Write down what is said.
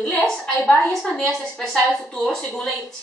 Inglés hay varias maneras de expresar el futuro según la.